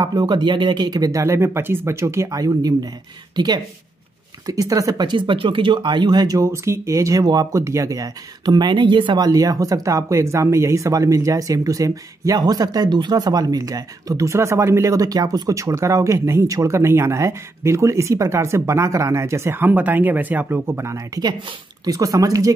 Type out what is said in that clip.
आप लोगों का दिया गया कि एक विद्यालय में 25 बच्चों की आयु निम्न है, ठीक है। तो इस तरह से 25 बच्चों की जो आयु है, जो उसकी एज है, वो आपको दिया गया है। तो मैंने ये सवाल लिया, हो सकता है आपको एग्जाम में यही सवाल मिल जाए same to same, या हो सकता है दूसरा सवाल मिल जाए। तो दूसरा सवाल मिलेगा तो क्या आप उसको छोड़कर आओगे? नहीं, छोड़कर नहीं आना है, बिल्कुल इसी प्रकार से बना कर आना है, जैसे हम बताएंगे वैसे आप लोगों को बनाना है, ठीक है। तो इसको समझ लीजिए।